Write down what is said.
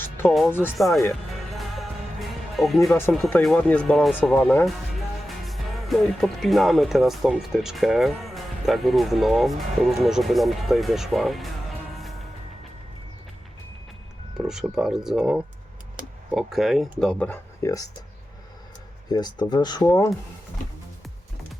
To zostaje. Ogniwa są tutaj ładnie zbalansowane. No i podpinamy teraz tą wtyczkę tak równo, równo, żeby nam tutaj weszła. Proszę bardzo. Ok, dobra, jest. Jest to weszło.